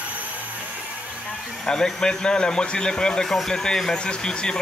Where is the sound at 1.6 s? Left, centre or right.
Centre.